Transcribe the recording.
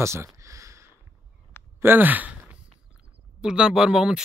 Belə, buradan barmağımın.